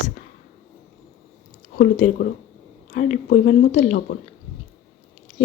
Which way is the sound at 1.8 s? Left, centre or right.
Left.